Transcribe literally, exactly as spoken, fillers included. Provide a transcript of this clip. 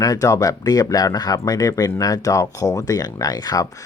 หน้าจอแบบเรียบแล้วนะครับ ไม่ได้เป็นหน้าจอโค้งแต่อย่างใดครับ